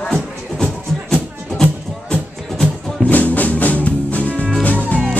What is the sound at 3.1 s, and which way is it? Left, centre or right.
Music, left.